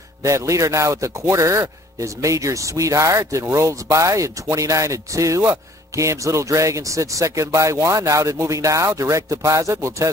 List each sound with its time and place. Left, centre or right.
0.2 s speech: right